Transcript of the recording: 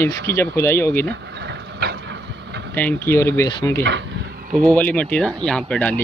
इसकी जब खुदाई होगी ना टैंकी और बेसों की, तो वो वाली मिट्टी ना यहाँ पर डाली।